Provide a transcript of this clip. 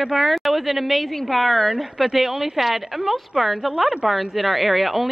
Barn. That was an amazing barn, but they only fed, most barns, a lot of barns in our area only